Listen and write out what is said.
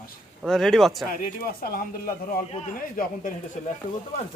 Ready বাচ্চা? হ্যাঁ, ready বাচ্চা আলহামদুলিল্লাহ। ধরো অল্প দিনে যখন তার হেঁটে চলে আসতে, বলতে পারছেন।